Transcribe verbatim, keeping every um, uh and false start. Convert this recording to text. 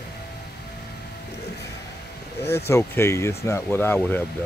It's okay. It's not what I would have done.